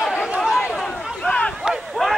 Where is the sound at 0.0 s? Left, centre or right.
Centre.